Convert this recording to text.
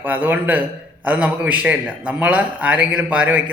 അപ്പോൾ അതുകൊണ്ട് അത് നമുക്ക് വിഷയമില്ല. നമ്മൾ ആരെങ്കിലും പാര വയ്ക്കുന്ന.